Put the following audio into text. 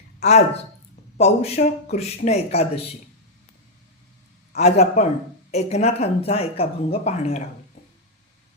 आज पौष कृष्ण एकादशी. आज आपण एकनाथांचा एक अभंग पाहणार आहोत.